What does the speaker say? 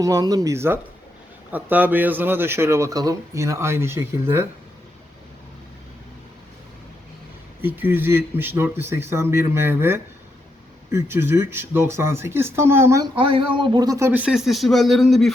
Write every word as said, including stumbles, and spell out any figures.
Kullandım bizzat. Hatta beyazına da şöyle bakalım. Yine aynı şekilde. iki yüz yetmiş dört yüz seksen bir M V üç yüz üç doksan sekiz tamamen aynı ama burada tabi ses desibellerinde bir